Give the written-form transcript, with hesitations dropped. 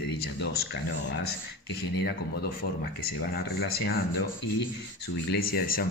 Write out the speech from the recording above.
Dichas dos canoas, que genera como dos formas que se van relacionando, y su iglesia de San